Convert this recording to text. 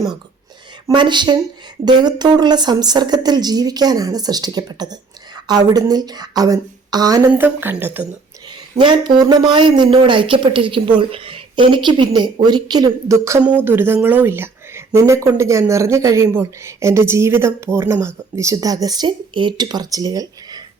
മാകും. മനുഷ്യൻ ദൈവത്തോടുള്ള സംസർഗത്തിൽ ജീവിക്കാനാണ് സൃഷ്ടിക്കപ്പെട്ടത്. അവിടുന്ന് അവൻ ആനന്ദം കണ്ടെത്തുന്നു. ഞാൻ പൂർണ്ണമായും നിന്നോട് ഐക്യപ്പെട്ടിരിക്കുമ്പോൾ എനിക്ക് പിന്നെ ഒരിക്കലും ദുഃഖമോ ദുരിതങ്ങളോ ഇല്ല. നിന്നെക്കൊണ്ട് ഞാൻ നിറഞ്ഞു കഴിയുമ്പോൾ എന്റെ ജീവിതം പൂർണ്ണമാകും. വിശുദ്ധ അഗസ്റ്റിൻ, ഏറ്റുപറച്ചിലുകൾ.